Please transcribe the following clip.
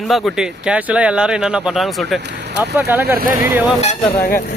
நண்பா குட்டி கேஷுவலாக எல்லாரும் என்னென்ன பண்ணுறாங்கன்னு சொல்லிட்டு அப்போ கலக்கிறத வீடியோவாக பார்த்துடுறாங்க.